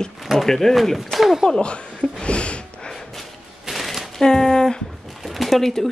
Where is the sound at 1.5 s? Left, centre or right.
Left.